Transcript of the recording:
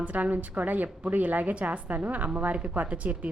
సంవత్సరాల నుంచి కూడా ఎప్పుడు ఇలాగే చేస్తాను. అమ్మవారికి కొత్త చీర.